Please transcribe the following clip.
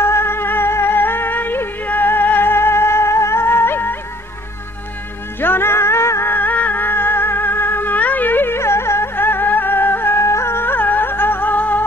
جانم.